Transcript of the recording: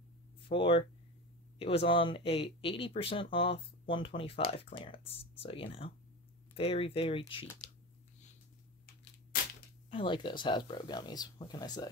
It was on a 80% off 125 clearance. So, you know, very, very cheap. I like those Hasbro gummies. What can I say?